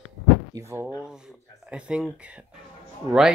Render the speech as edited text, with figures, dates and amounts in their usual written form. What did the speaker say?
Evolve, I think. Right.